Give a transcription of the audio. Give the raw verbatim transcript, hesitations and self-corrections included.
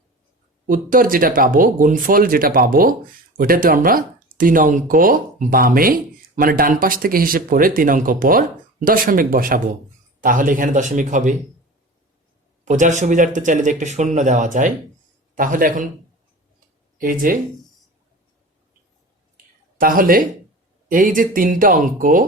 উত্তর যেটা পাবো, গুণফল যেটা পাবো, ওটাতে আমরা তিন অঙ্ক বামে, মানে ডান পাশ থেকে হিসেব করে তিন অঙ্ক পর দশমিক বসাবো। তাহলে এখানে দশমিক হবে। বোঝার সুবিধার্থে চাইলে যে একটা শূন্য দেওয়া যায়। তাহলে এখন এই যে, তাহলে এই যে তিনটা অঙ্ক।